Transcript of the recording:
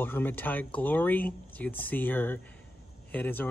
Her metallic glory. As you can see, her head is